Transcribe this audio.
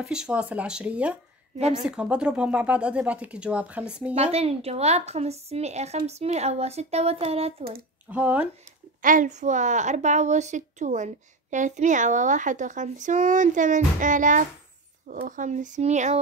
فيش فواصل عشرية. نعم. بمسكهم بضربهم مع بعض، قد إيه بعطيك الجواب؟ 500. بعطيني الجواب 536. هون 1064، 351، 8500.